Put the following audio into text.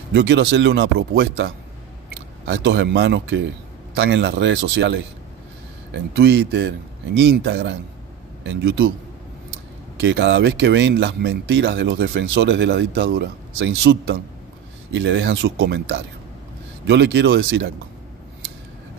Yo quiero hacerle una propuesta a estos hermanos que están en las redes sociales, en Twitter, en Instagram, en YouTube, que cada vez que ven las mentiras de los defensores de la dictadura, se insultan y le dejan sus comentarios. Yo le quiero decir algo.